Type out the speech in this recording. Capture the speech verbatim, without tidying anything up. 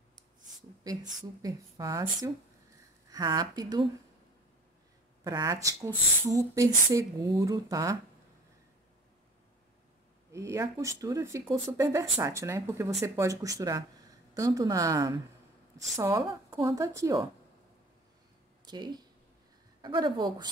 Super, super fácil, rápido, prático, super seguro, tá? E a costura ficou super versátil, né? Porque você pode costurar tanto na sola quanto aqui, ó. Ok? Agora, eu vou